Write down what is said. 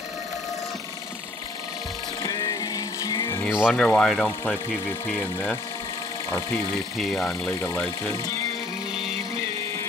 And you wonder why I don't play PvP in this, or PvP on League of Legends.